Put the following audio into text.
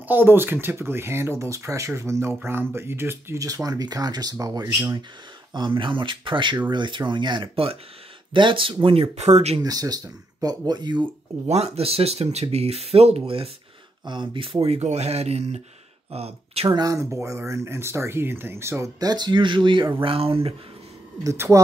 All those can typically handle those pressures with no problem, but you just want to be conscious about what you're doing and how much pressure you're really throwing at it. But that's when you're purging the system. But what you want the system to be filled with before you go ahead and turn on the boiler and start heating things. So that's usually around the 12.